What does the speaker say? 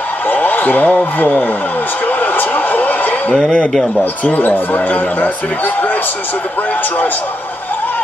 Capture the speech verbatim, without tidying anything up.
Get off of him. It's good, a two-point game. Man, they're down by two. Oh, no, they're down by six. Back in the good graces of the Brain Trust.